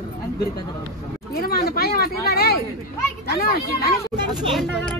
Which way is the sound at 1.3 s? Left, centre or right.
Left.